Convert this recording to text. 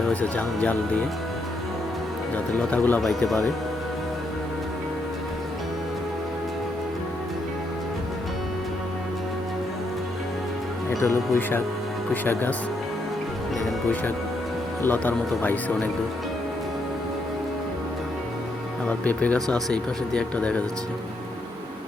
হয়েছে জাল দিয়ে, যাতে লতাগুলা পাইতে পারে। এটা হলো পুঁইশাক গাছ। দেখেন পুঁইশাক লতার মতো পাইছে অনেক দূর। আবার পেঁপে গাছও আছে এই পাশে দিয়ে একটা দেখা যাচ্ছে।